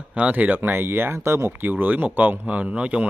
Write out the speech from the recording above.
Thì đợt này giá tới 1,5 triệu một con. Nói chung.